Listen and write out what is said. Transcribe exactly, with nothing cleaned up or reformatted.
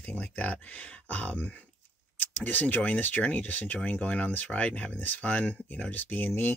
Like that. Um, just enjoying this journey, just enjoying going on this ride and having this fun, you know, just being me.